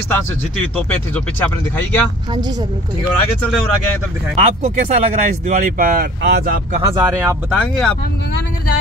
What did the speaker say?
पाकिस्तान से जीती हुई तोपें थी जो पीछे आपने दिखाई क्या? हाँ जी सर, बिल्कुल। ठीक है, और आगे चल रहे हैं और आगे आगे तरफ दिखाएंगे। आपको कैसा लग रहा है इस दिवाली पर? आज आप कहाँ जा रहे हैं, आप बताएंगे? आप हम गंगानगर जा।